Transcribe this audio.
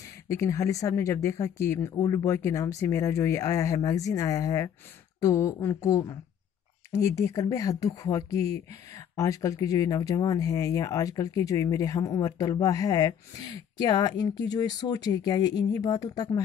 लेकिन हाली साहब ने जब देखा कि ओल्ड बॉय के नाम से मेरा जो ये आया है, मैगज़ीन आया है, तो उनको ये देखकर बेहद दुख हुआ कि आजकल के जो ये नौजवान हैं या आजकल के जो ये मेरे हम उम्र तलबा है, क्या इनकी जो ये सोच है, क्या ये इन्हीं बातों तक।